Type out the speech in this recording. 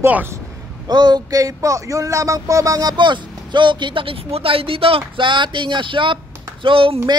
Boss. Okay po, yun lamang po mga boss. So kita-kits po tayo dito sa ating shop. So